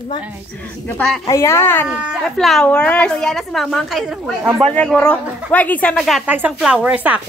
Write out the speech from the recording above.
Ayan, may flowers. Kaluya na si Mamang kay Ang bal niya guro. Wag siya nagatag sang flowers sa.